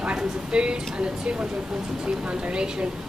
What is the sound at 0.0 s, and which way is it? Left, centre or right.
A woman's voice, right.